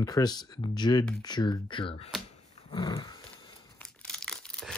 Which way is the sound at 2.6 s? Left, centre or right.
Centre.